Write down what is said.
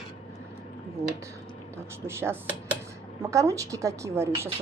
Вот. Так что сейчас макарончики какие варю. Сейчас.